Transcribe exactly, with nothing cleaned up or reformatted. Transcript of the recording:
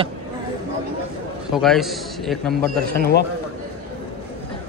तो गाइस एक नंबर दर्शन हुआ।